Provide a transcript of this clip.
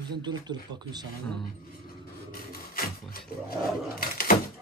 Yüzden dönüp dönüp bakıyor sana da. Bak bak.